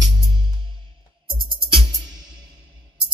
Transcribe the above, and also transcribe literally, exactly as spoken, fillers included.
(no speech)